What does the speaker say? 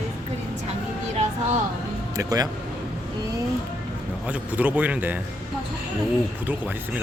아이스크림 장인이라서. 내 거야? 예. 아주 부드러워 보이는데. 오, 부드럽고 맛있습니다.